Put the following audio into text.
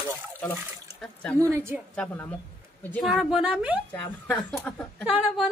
ଚલો। ଚା। ମୁଁ ନାଇଁ ଯିବା। ଚା ବନାମୁ। କାଣା ବନାମି? ଚା ବନାମୁ। କାଣା?